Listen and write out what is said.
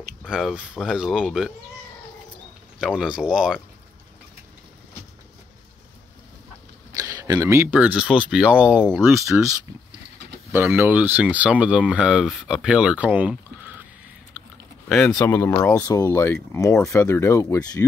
Have, well, has a little bit. That one has a lot. And the meatbirds are supposed to be all roosters, but I'm noticing some of them have a paler comb, and some of them are also like more feathered out, which